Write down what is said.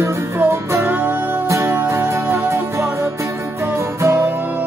Beautiful world, what a beautiful world.